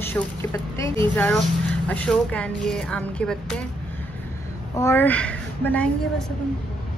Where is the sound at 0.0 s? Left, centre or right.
Centre.